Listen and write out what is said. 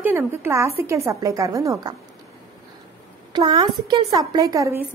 ആദ്യം നമുക്ക് classical supply curve നോക്കാം. Classical supply curve is